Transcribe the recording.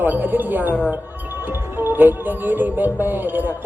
อดอยุธยา เห็นอย่างนี้นี่แม่ๆเนี่ยนะ